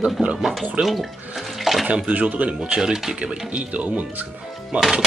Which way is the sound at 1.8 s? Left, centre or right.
Right.